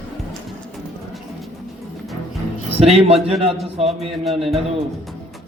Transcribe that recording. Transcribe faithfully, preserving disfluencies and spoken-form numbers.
ಶ್ರೀ ಮಂಜುನಾಥ ಸ್ವಾಮಿಯನ್ನ ನೆನೆದು.